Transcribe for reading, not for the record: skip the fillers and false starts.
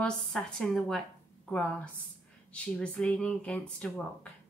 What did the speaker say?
Roz sat in the wet grass. She was leaning against a rock.